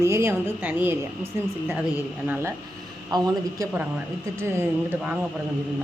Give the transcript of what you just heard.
Area வந்து தனி area, Muslims இல்லாத ஏரியா. அதனால் அவங்க வந்து விற்க போகிறாங்க. விற்றுட்டு இங்கிட்டு வாங்க போகிறாங்க.